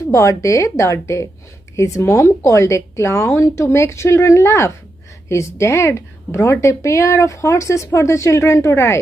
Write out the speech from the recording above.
Birthday that day. His mom called a clown to make children laugh. His dad brought a pair of horses for the children to ride.